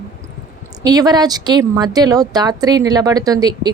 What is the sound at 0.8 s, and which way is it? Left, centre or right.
Speech, centre.